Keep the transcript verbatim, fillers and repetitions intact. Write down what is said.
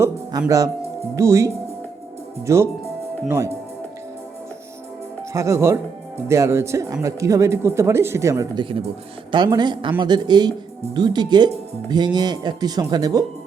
আমরা দুই যোগ নয়, ফাঁকা ঘর দেয়া রয়েছে। আমরা কিভাবে এটি করতে পারি সেটি আমরা একটু দেখে নেব। তার মানে আমাদের এই দুইটিকে ভেঙে একটি সংখ্যা নেব।